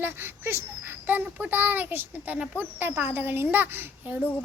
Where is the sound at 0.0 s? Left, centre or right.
Right.